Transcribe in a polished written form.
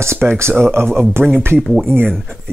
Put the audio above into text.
Aspects of bringing people in.